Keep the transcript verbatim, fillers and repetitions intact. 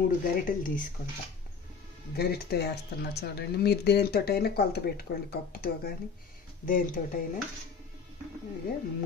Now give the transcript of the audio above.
మూడు గరిటెలు తీసుకుంటా. గరిటతో వేస్తున్నా చూడండి. మీరు దేనితోటైనా కొలత పెట్టుకోండి, కప్పుతో కానీ దేనితోటైనా.